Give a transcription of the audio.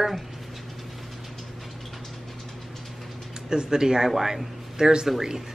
Is the DIY. There's the wreath.